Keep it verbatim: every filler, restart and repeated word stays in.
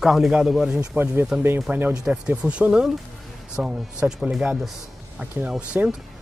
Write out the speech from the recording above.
Carro ligado agora, a gente pode ver também o painel de T F T funcionando, são sete polegadas aqui ao centro.